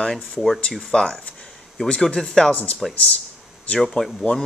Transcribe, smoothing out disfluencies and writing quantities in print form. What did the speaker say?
0.19425. You always go to the thousands place. 0.11.